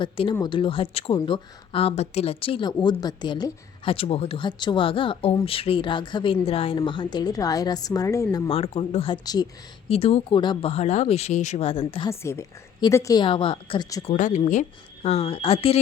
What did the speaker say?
ಬತ್ತಿನ ಮೊದಲು ಹಚ್ಕೊಂಡು ಆ ಬತ್ತಿಲಿ ಹಚ್ಚಿ, ಇಲ್ಲ ಊದ್ಬತ್ತಿಯಲ್ಲಿ ಹಚ್ಚಬಹುದು. ಹಚ್ಚುವಾಗ ಓಂ ಶ್ರೀ ರಾಘವೇಂದ್ರಾಯ ನಮಃ ಅಂತೇಳಿ ರಾಯರ ಸ್ಮರಣೆಯನ್ನು ಮಾಡಿಕೊಂಡು ಹಚ್ಚಿ. ಇದೂ ಕೂಡ ಬಹಳ ವಿಶೇಷವಾದಂತಹ ಸೇವೆ. ಇದಕ್ಕೆ ಯಾವ ಖರ್ಚು ಕೂಡ ನಿಮಗೆ.